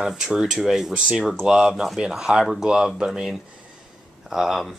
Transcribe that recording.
Of true to a receiver glove, not being a hybrid glove, but I mean,